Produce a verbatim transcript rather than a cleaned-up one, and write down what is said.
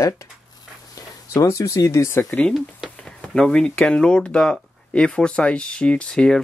So once you see this screen, now we can load the A four size sheets here.